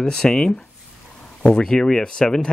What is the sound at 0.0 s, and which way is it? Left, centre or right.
Speech, centre.